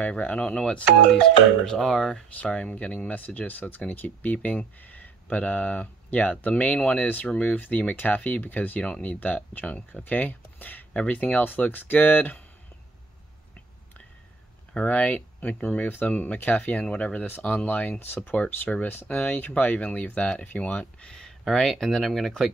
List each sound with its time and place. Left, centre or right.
0.0 s speech: left
1.7 s speech: centre
2.3 s speech: centre
14.9 s speech: left
18.3 s speech: left
21.5 s speech: centre